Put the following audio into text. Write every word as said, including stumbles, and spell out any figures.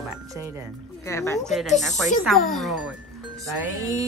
Bạn Jaden. Ok, bạn Jaden đã khuấy xong rồi. Đấy.